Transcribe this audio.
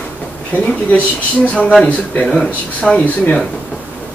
편인격에 식신상관이 있을 때는 식상이 있으면